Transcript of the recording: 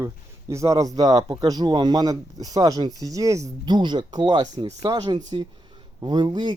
І зараз, да, покажу вам, у мене саджанці є, дуже класні саджанці, великі.